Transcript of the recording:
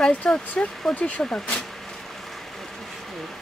প্রাইসটা হচ্ছে 2500 টাকা।